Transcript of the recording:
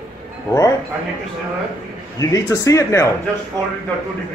Right? I need to see that. You need to see it now. I'm just following the two.